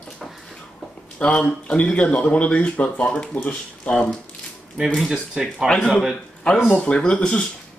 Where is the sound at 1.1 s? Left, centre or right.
Left.